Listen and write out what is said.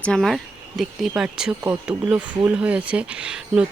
আমার দেখতেই পাচ্ছ কতগুলো ফুল হয়েছে।